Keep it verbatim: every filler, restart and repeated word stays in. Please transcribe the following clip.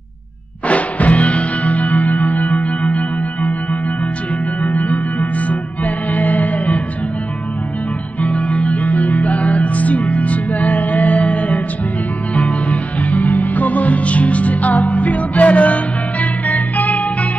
Monday morning feels so bad. Everybody seems to mad me. Come on Tuesday, I feel better.